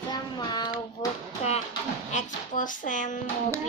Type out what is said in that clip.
Kita mau buka eksposen mobil.